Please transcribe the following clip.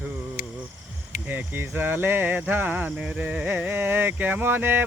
ঢেঁকি সালে ধান রে কেমনে।